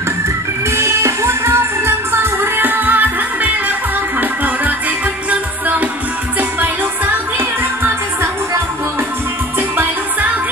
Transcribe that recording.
มีผู้เฒ่ากำลังเฝ้ารอทั้งแม่และพ่อคอยเฝ้ารอใจคนนั้นส่งจึงไปลูกสาวที่รักมาเป็นสาวรำวงจึงไปลูกสาวที่